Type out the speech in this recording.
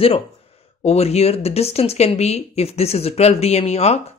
0. Over here, the distance can be, if this is a 12 DME arc,